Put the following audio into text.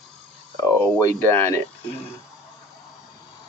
All the way down it.